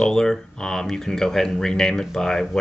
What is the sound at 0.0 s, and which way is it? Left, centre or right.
Speech, centre.